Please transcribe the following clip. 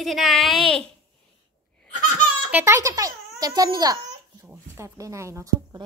Thế này. Cái tay, kẹp chân đi kìa. Rồi, kẹp đây này, nó xúc vào đây.